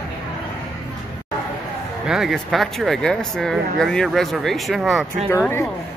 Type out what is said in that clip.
Man, it gets packed here, I guess. We gotta need a reservation, huh? 2:30?